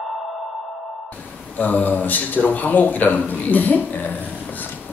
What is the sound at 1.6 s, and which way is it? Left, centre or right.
Speech, left.